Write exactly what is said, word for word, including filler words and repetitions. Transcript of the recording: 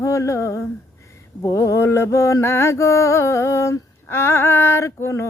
হলো, বলবো না গো আর কোনো।